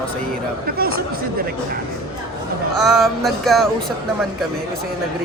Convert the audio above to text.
Sa hirap. Nakausap ko si Direk Darryl. Nagkausap naman kami kasi nag